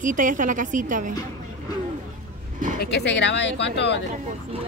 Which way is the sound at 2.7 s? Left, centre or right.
Left.